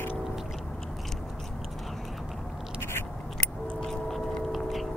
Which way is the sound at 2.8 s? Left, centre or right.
Left.